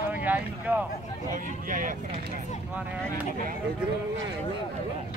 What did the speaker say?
Go, guys, go. Oh, yeah. Come on, Eric. Go get on the line. Run, run.